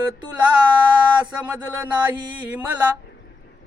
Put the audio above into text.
तुला समजलं नाही मला.